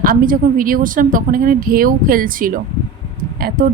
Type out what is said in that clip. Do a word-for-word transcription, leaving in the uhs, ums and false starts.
আমি যখন ভিডিও করছিলাম তখন এখানে ঢেউ খেলছিল, এত।